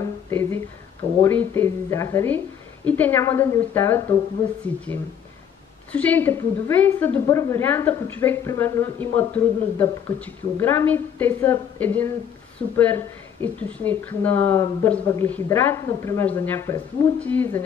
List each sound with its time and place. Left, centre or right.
0.3 s a sound: centre
1.2 s a woman's voice: centre
5.9 s a woman's voice: centre